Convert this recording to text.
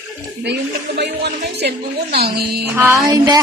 Lumayo ka naman yung cellphone ko nang. Ah, hindi.